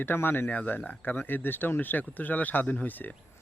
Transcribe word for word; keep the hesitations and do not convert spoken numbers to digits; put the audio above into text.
এটা মানে নেওয়া যায় না, কারণ এই দেশটা উনিশশো একাত্তর সালে স্বাধীন হয়েছে।